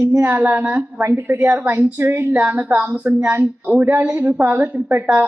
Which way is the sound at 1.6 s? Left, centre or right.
Right.